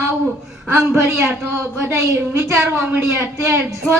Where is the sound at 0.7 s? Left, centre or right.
Right.